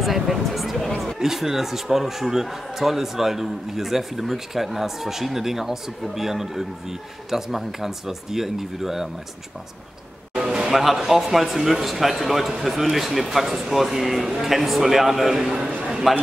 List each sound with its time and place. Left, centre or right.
0.0 s a man's voice: centre
1.2 s a man's voice: centre
10.3 s music: centre
10.7 s a man's voice: centre
15.9 s clip-clop: centre